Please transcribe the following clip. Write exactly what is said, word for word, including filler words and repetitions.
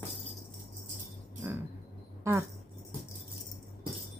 อ่ะ